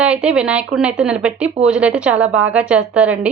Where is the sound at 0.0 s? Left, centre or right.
Centre.